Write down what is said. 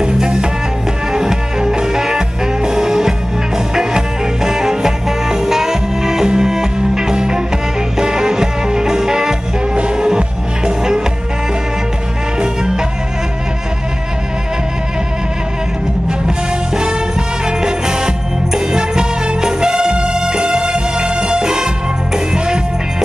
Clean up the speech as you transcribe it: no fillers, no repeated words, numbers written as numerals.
(no speech)